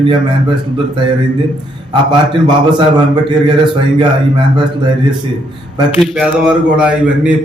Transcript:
India మేనిఫెస్టోతో తయారైంది. ఆ పార్టీని బాబాసాహెబ్ అంబేద్కర్ గారే స్వయంగా ఈ మేనిఫెస్టో తయారు చేసి ప్రతి పేదవారు కూడా ఇవన్నీ.